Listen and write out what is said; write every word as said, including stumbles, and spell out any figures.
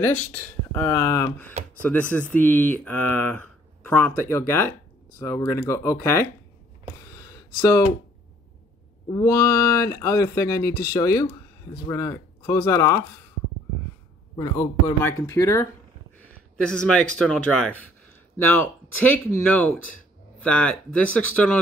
Finished. Um, so this is the uh, prompt that you'll get. So we're gonna go okay. So one other thing I need to show you is we're gonna close that off. We're gonna go to my computer. This is my external drive. Now take note that this external